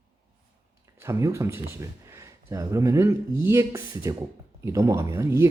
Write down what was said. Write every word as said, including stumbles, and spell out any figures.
삼, 육, 삼, 칠, 십일. 자, 그러면은 이엑스 제곱 이게 넘어가면.